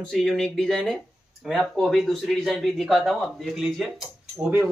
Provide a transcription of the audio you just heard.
सी unique design है। मैं आपको अभी दूसरी डिजाइन भी दिखाता हूँ, आप देख लीजिए, वो भी।